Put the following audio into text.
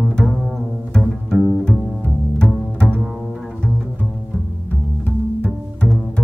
(no speech)